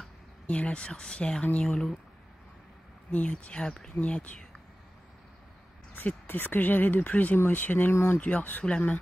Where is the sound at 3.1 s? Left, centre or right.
Left.